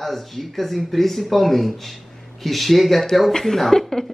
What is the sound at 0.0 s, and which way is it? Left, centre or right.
Speech, centre.